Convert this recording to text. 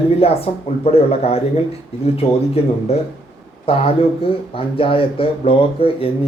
മേൽവിലാസം ഉൾപ്പെടെയുള്ള കാര്യങ്ങൾ ഇതിൽ ചോദിക്കുന്നുണ്ട്. താലൂക്ക്, പഞ്ചായത്ത്, ബ്ലോക്ക് എന്നീ.